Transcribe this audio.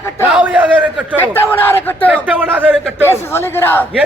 பாவியாக இருக்கட்டும், கெட்டவனா இருக்கட்டும், கெட்டவனாக இருக்கட்டும், இயேசு சொல்லுகிறார்.